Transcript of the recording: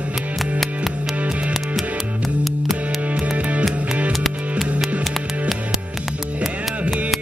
Out here.